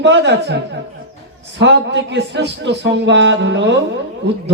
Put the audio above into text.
সংবাদ আছে, সব থেকে শ্রেষ্ঠ সংবাদ হলো উদ্ধব।